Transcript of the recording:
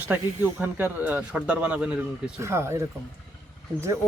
তাকে কি ওখানকার সর্দার বানাবেন এরকম কিছু? হ্যাঁ, এরকম যে।